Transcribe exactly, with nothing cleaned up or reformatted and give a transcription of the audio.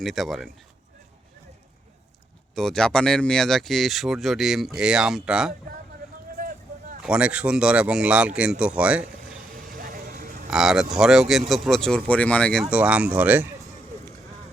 নিতে পারেন। তো জাপানের মিয়াজাকি সূর্য ডিম এই আমটা অনেক সুন্দর এবং লাল কিন্তু হয়, আর ধরেও কিন্তু প্রচুর পরিমাণে কিন্তু আম ধরে।